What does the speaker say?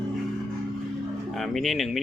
มินิ1มิ